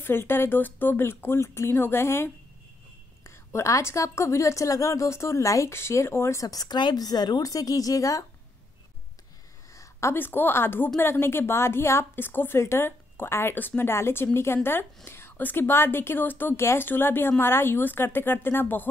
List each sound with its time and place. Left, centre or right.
0.0 s speech: left
3.3 s a woman's voice: left
5.7 s a woman's voice: left
6.4 s speech: left
9.8 s a sound: left
10.1 s a woman's voice: left